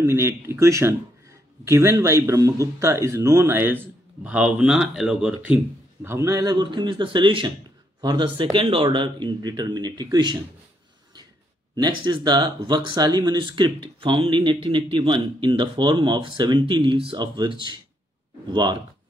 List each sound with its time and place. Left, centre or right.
0.0 s speech: centre
11.7 s speech: centre